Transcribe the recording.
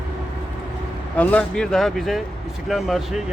Allah bir daha bize İstiklal Marşı.